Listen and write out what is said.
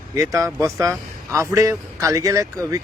येता, बसता, half day खाली गेले.